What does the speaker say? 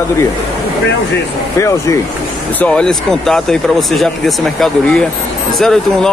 Mercadoria? PLG. PLG. Pessoal, olha esse contato aí para você já pedir essa mercadoria. 081.